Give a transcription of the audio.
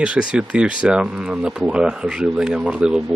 світився, напруга живлення, можливо,